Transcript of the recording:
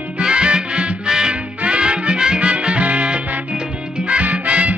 (no speech)